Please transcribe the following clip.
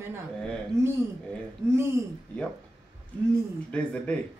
Me. Me. Yep. Me. Today is the day.